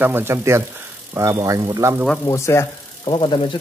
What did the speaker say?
100% tiền và bảo hành 1 năm cho các mua xe. Các bác quan tâm đến chiếc.